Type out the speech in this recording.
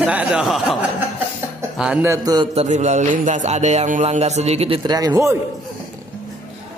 Nah dong. Anda tuh tertib lalu lintas, ada yang melanggar sedikit diteriakin, "Woi!"